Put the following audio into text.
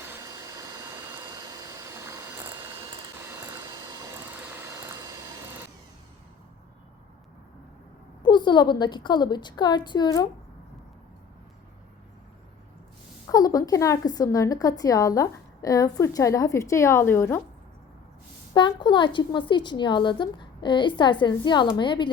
Buzdolabındaki kalıbı çıkartıyorum. Kalıbın kenar kısımlarını katı yağla fırçayla hafifçe yağlıyorum. Ben kolay çıkması için yağladım. İsterseniz yağlamayabilirsiniz.